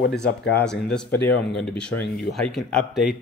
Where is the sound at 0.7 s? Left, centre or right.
Centre.